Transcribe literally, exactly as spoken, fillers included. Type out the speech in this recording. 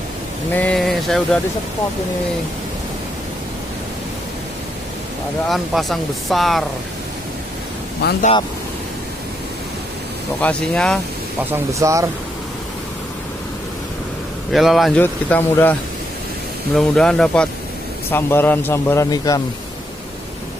Ini saya udah di spot ini. Keadaan pasang besar. Mantap. Lokasinya pasang besar. Oke lah, lanjut, kita mudah mudah-mudahan dapat sambaran-sambaran ikan.